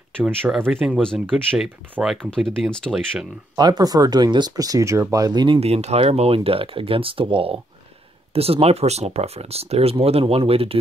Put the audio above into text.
to ensure everything was in good shape before I completed the installation. I prefer doing this procedure by leaning the entire mowing deck against the wall. This is my personal preference. There is more than one way to do